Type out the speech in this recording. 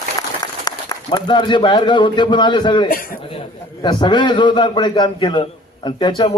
मतदार जे बाहेरगावी होते पण आले सगळे, त्या सगळे जोरदारपणे काम केलं आणि त्याच्यामुळे.